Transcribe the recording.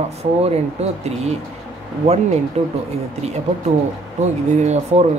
4 into 3, 1 into 2, இது 3. அப்போ 2 2, இது 4.